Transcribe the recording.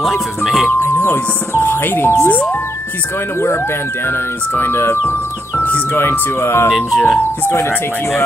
Life of me. I know, he's hiding. He's going to wear a bandana and he's going to Ninja. He's going to take you